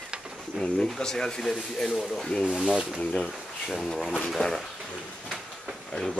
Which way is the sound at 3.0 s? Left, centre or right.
Centre.